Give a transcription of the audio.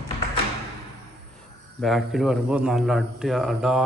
ബാക്കിൽ വരുമ്പോൾ നല്ല അടാ.